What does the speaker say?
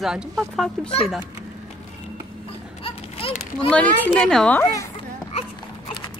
Bak farklı bir şeyler. Bunların içinde ne var?